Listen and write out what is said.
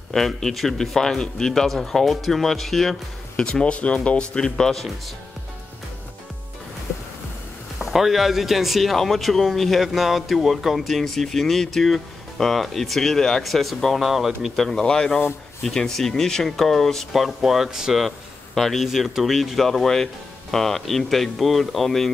And it should be fine. It doesn't hold too much here. It's mostly on those three bushings. Alright guys, you can see how much room you have now to work on things if you need to. It's really accessible now. Let me turn the light on. You can see ignition coils, spark plugs are easier to reach that way. Intake boot on the